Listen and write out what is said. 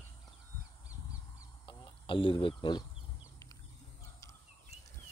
ಅಲ್ಲಿರ್ಬೇಕು ನೋಡು.